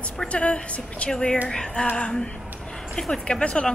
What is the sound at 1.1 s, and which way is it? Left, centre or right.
Speech, centre.